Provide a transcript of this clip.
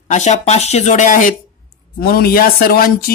अशा 500 जोड्या आहेत, म्हणून या सर्वांची.